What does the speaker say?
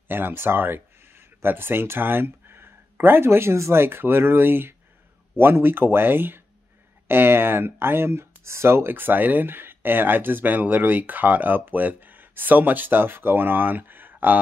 And I'm sorry. But at the same time, graduation is like literally 1 week away. And I am so excited. And I've just been literally caught up with so much stuff going on.